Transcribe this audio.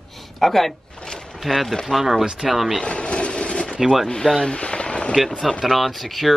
Okay. Ted the plumber was telling me he wasn't done getting something on secure.